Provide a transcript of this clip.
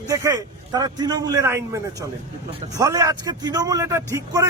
দেখে তারা তৃণমূলের আইন মেনে চলে। ফলে আজকে তৃণমূল এটা ঠিক করে।